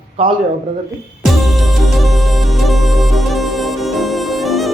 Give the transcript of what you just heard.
Call బ్రదర్కి.